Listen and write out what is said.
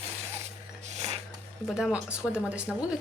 Будемо, сходимо десь на вулицю.